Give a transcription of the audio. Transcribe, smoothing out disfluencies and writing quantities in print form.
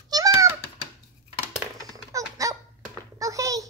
Hey, Mom! Oh, no. Oh, hey.